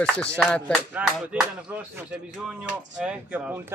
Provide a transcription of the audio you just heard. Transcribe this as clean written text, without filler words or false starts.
60. Franco, te l'anno prossimo se hai bisogno, qui appuntato.